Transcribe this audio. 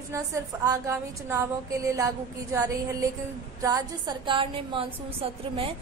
योजना सिर्फ आगामी चुनावों के लिए लागू की जा रही है, लेकिन राज्य सरकार ने मानसून सत्र में।